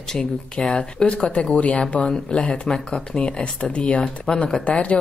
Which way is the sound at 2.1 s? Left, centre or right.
Left.